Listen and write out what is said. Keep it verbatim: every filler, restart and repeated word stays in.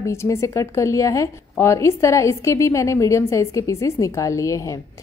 बीच में से कट कर लिया है और इस तरह इसके भी मैंने मीडियम साइज़ के पीसेस निकाल लिए हैं।